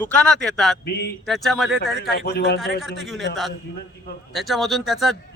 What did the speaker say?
दुकानात येतात, त्याच्यामध्ये त्यांनी काही गुंड कार्यकर्ते घेऊन येतात, त्याच्यामधून त्याचा.